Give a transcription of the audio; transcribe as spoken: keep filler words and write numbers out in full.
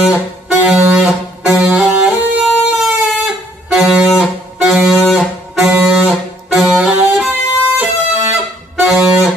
(no speech)